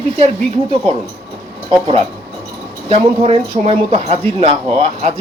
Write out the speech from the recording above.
বিচার বিঘ্নিতকরণ অপরাধ, যেমন ধরেন সময় মতো হাজির না হওয়া, হাজির।